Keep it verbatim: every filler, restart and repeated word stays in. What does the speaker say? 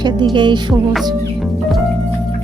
সেদিকেই সবুজ।